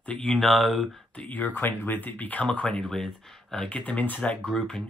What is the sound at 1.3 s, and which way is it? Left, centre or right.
Speech, left.